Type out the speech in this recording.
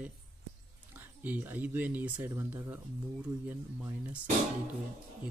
ಈ 5n ಈ side ಬಂದಾಗ 3n minus 5n.